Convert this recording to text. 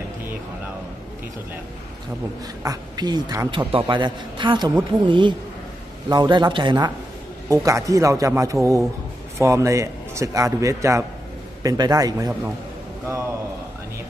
ต็มที่ของเราที่สุดแล้ว ครับผมอ่ะพี่ถามช็อตต่อไปเลยถ้าสมมุติพรุ่งนี้ เราได้รับชัยชนะ โอกาสที่เราจะมาโชว์ฟอร์มในศึก RWS จะ เป็นไปได้อีกไหมครับน้อง ก็ อันนี้